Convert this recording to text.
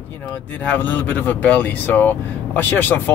You know, it did have a little bit of a belly, so I'll share some photos.